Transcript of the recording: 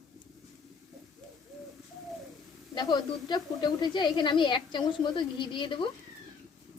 দেখো দুধটা ফুটে উঠেছে। এখানে আমি 1 চামচ মতো ঘি দিয়ে দেবো।